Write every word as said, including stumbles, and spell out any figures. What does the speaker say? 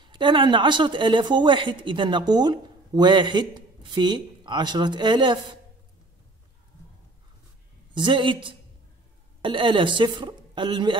الآن عندنا عشرة آلاف وواحد، إذا نقول واحد في عشرة آلاف زائد الآلاف صفر.